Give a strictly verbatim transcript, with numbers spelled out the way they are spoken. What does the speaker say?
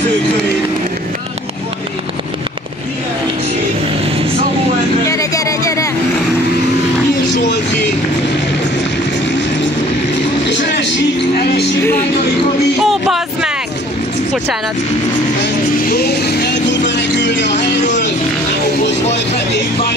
Gyere, gyere, gyere! Zsolti. És elesik, elesik Bányai Gabi. Ó, bazd meg! Bocsánat. Jó, el tud menekülni a helyről, nem okoz bajt, reméljük.